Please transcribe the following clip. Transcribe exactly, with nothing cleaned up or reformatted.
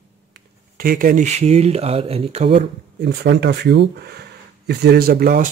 Take any shield or any cover in front of you. If there is a blast.